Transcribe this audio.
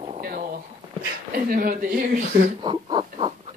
Getting a little about the ears.